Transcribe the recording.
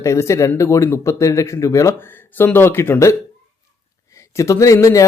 ഏകദേശം 2 കോടി 37 ലക്ഷം രൂപയോളം സ്വന്തമാക്കിയിട്ടുണ്ട്. ചിത്രത്തിന് ഇന്ന്.